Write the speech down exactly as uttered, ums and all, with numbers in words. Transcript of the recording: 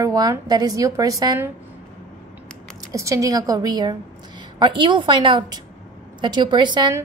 One, that is your person is changing a career, or you will find out that your person.